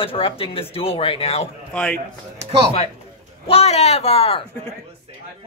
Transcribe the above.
Interrupting this duel right now. Fight. Call. But whatever!